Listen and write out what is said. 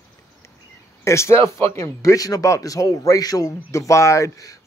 Instead of fucking bitching about this whole racial divide,